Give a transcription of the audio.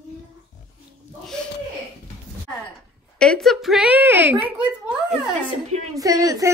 It's a prank. A prank with what? It's disappearing. Se